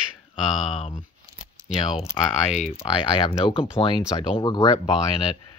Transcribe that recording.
You know, I have no complaints. I don't regret buying it.